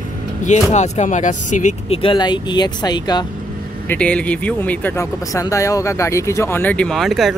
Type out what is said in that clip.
ये था आज का हमारा सिविक ईगल आई EXI का डिटेल रिव्यू। उम्मीद करता हूँ आपको पसंद आया होगा। गाड़ी की जो ऑनर डिमांड कर